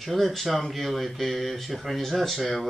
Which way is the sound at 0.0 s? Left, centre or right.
Centre.